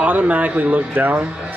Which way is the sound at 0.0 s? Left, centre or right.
Right.